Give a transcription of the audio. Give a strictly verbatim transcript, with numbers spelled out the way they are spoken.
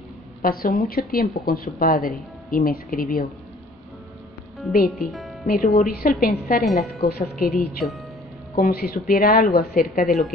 Pasó mucho tiempo con su padre y me escribió. Betty, me ruborizo al pensar en las cosas que he dicho, como si supiera algo acerca de lo que